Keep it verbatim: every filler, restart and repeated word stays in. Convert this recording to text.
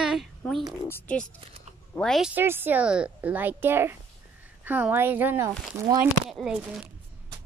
Wait, it's just, why is there still light there? Huh, why, I don't know. One minute later.